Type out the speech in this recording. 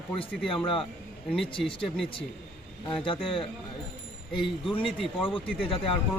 পরিস্থিতি আমরা নিচ্ছি, স্টেপ নিচ্ছি, যাতে এই দুর্নীতি পরবর্তীতে যাতে আর কোনো।